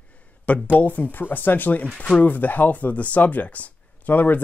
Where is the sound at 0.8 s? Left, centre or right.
Left.